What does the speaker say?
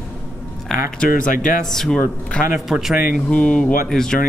Actors, I guess, who are kind of portraying what his journey.